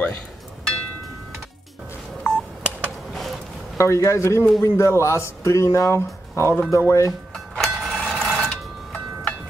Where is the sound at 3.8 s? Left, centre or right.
Left.